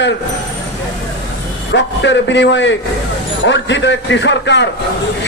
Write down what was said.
রক্তের বিনিময়ে অর্জিত একটি সরকার।